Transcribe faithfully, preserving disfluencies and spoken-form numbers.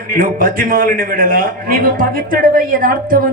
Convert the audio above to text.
నువ్వు బతిమాలిన వెడల, నీవు పవిత్రుడవై యథార్థవంతుడవై.